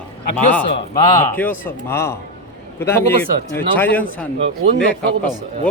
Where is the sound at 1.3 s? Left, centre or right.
Centre.